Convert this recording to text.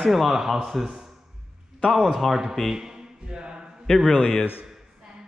Seen a lot of houses. That one's hard to beat. Yeah. It really is.